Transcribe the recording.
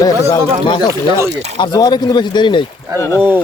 মাছ আছে আর জোয়ারে কিন্তু বেশি দেরি নেই। ও।